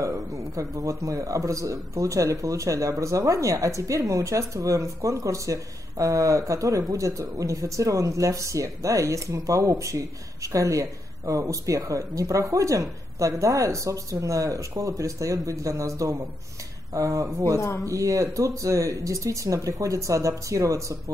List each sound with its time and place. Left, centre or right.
0.0 s a man's voice: right